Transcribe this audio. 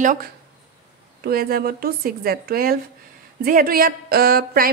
লওক, টুৱে যাব 2, 6 জা 12। যিহেতু ইয়াত প্ৰাইম।